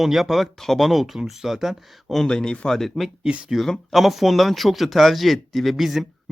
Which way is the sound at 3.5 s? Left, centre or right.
Centre.